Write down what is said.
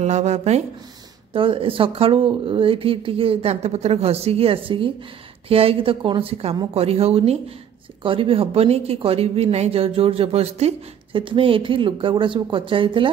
ହେବା ପାଇଁ। ତ ସକାଳୁ ଏଇଠି ଟିକେ ଦାନ୍ତପତ୍ର ଘଷିକି ଆସିକି ଠିଆ ହେଇକି ତ କୌଣସି କାମ କରିହେଉନି, କରିବି ହେବନି କି କରିବି ନାହିଁ ଜୋର ଜବରଦସ୍ତି। ସେଥିପାଇଁ ଏଇଠି ଲୁଗା ଗୁଡ଼ା ସବୁ କଚା ହେଇଥିଲା।